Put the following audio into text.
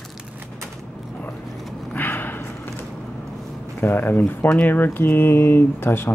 Got Evan Fournier rookie, Tyshawn